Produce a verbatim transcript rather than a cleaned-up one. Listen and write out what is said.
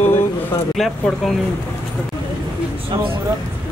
Clap पड्काउने।